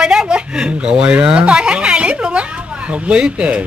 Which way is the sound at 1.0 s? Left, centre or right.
Right.